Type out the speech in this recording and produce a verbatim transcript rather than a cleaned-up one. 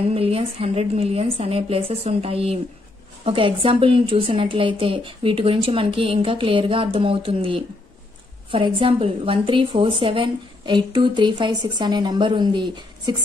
Millions, hundred millions అనే places ఉంటాయి. ఒక ఎగ్జాంపుల్ చూసినట్లయితే వీటి గురించి మనకి ఇంకా క్లియర్గా అర్థమవుతుంది. For example one three four seven eight two three five six అనే నెంబర్ ఉంది. సిక్స్.